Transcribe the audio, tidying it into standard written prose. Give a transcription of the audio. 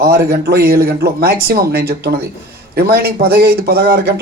6 గంటలు 7 గంటలు మ్యాక్సిమం నేను చెప్తున్నది. రిమైనింగ్ 15-16 గంటలు.